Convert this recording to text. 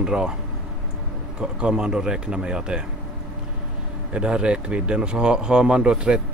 Kan man då räkna med att det är det här räckvidden. Och så har man då